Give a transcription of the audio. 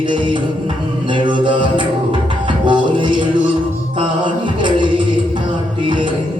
ഇരുന്നെഴുതാലോ ഓലയെഴുത്താണികളെ കാട്ടിലെറിഞ്ഞ.